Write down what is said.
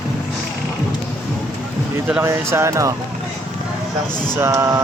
Dito lang yan sa ano, sa